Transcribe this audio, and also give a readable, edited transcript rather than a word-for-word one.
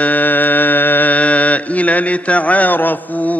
لتعارفوا.